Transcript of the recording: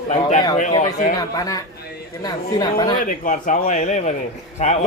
หลังจากหวยออก ไปซื้อน้ำปานะเก็บน้ำซื้อน้ำปานะ โอ้ยได้กอดเสาไว้เลยมานี่ขา